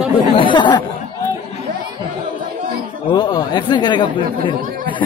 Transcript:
ओ, action करेगा पूरा।